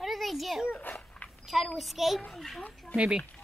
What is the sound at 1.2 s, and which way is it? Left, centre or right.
A child's voice, centre.